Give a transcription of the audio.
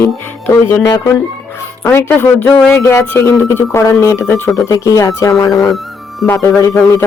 তো ওই জন্য এখন অনেকটা সহ্য হয়ে গেছে, কিন্তু কিছু করার নেই, এটা তো ছোট থেকেই আছে আমার বাপের বাড়ির ফ্যামিলিতে।